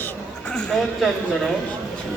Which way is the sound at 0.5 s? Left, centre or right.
Centre.